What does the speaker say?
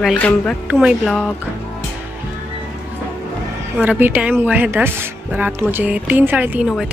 Welcome back to my blog. और अभी time हुआ है 10, रात मुझे 3 साढ़े 3 हो गए थे।